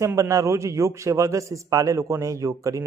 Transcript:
ડિસેમ્બરના રોજ યોગ સેવક શિષપાલે લોકોને યોગ કરીને.